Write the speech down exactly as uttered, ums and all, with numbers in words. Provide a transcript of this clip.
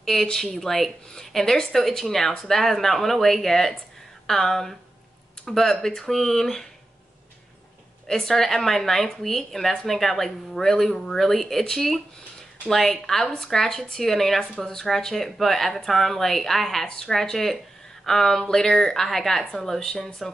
Itchy, like, and they're still itchy now, so that has not went away yet. Um, but between, it started at my ninth week, and that's when it got like really, really itchy. Like, I would scratch it too. I know you're not supposed to scratch it, but at the time, like, I had to scratch it. Um, later, I had got some lotion, some